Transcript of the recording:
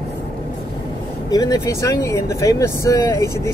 Even if he sang in the famous AC/DC.